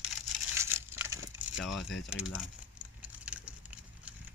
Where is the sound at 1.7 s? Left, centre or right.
Left.